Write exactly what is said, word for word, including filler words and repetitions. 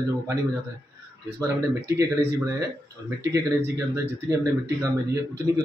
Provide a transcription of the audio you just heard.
जो वो पानी में जाता है। तो इस बार हमने मिट्टी के गणेश जी बनाए हैं और मिट्टी के गणेश जी के अंदर जितनी हमने मिट्टी काम में ली है उतनी की।